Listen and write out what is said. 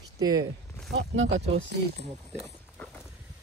きて、あ、なんか調子いいと思って。